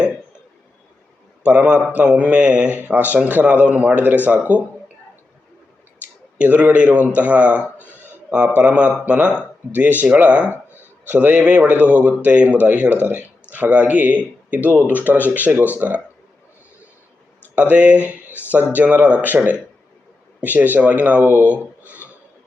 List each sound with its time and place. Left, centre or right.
1.5 s speech: right
2.6 s speech: right
6.4 s speech: right
7.9 s a sound: right
8.5 s speech: right
17.5 s speech: right
20.4 s speech: right